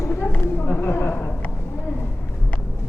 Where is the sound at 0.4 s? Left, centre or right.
Left.